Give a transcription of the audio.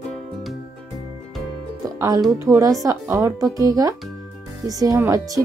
तो आलू थोड़ा सा और पकेगा, इसे हम अच्छी